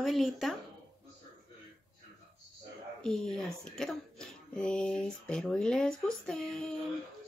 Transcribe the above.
Velita. Y así quedó. Espero y les guste.